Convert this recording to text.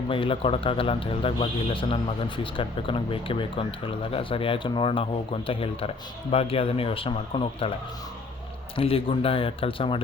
ಇಲ್ಲ ಕೊಡೋಕ್ಕಾಗಲ್ಲ ಅಂತ ಹೇಳಿದಾಗ ಭಾಗ್ಯ, ಇಲ್ಲ ಸರ್, ನನ್ನ ಮಗನ ಫೀಸ್ ಕಟ್ಟಬೇಕು, ನಂಗೆ ಬೇಕೇ ಬೇಕು ಅಂತ ಹೇಳಿದಾಗ, ಸರಿ ಆಯಿತು ನೋಡೋಣ ಹೋಗು ಅಂತ ಹೇಳ್ತಾರೆ. ಭಾಗ್ಯ ಅದನ್ನು ಯೋಚನೆ ಮಾಡ್ಕೊಂಡು ಹೋಗ್ತಾಳೆ. ಇಲ್ಲಿ ಗುಂಡ ಕೆಲಸ ಮಾಡಿ.